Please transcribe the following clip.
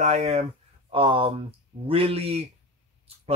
I am really